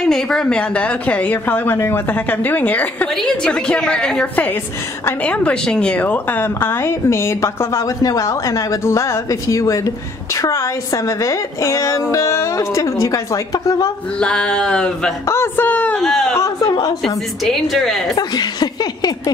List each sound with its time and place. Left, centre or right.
0.0 s speech: centre
3.2 s a woman's voice: centre; by 13.7 s left
14.2 s a woman's voice: centre
15.2 s speech: left
16.0 s a woman's voice: centre
18.1 s speech: left